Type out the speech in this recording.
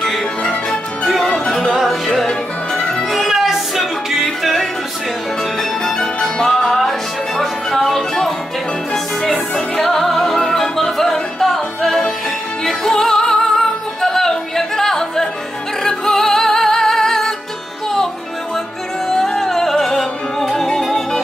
De homenagem nessa boquita inocente. Marcha para o jornal contente, sempre de alma levantada, e como o calão me agrada, repete como eu agramo.